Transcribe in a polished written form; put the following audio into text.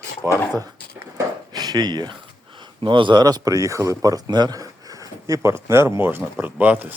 Парта ще є. Ну а зараз приїхали партнер, і партнер можна придбати.